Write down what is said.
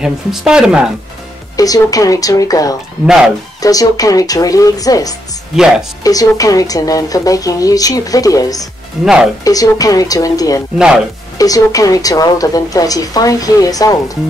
Him from Spider-Man. Is your character a girl? No. Does your character really exist? Yes. Is your character known for making YouTube videos? No. Is your character Indian? No. Is your character older than 35 years old?